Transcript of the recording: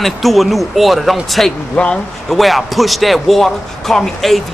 Through a new order, don't take me long. The way I push that water, call me AV.